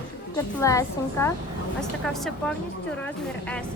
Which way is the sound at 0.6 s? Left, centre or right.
Centre.